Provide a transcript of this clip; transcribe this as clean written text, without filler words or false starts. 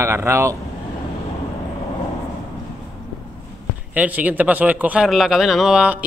Agarrado. El siguiente paso es coger la cadena nueva.